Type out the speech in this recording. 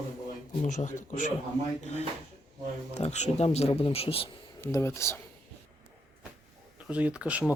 По ножах також є. Так що йдемо, зараз будемо щось дивитися. Друзі, є така ще.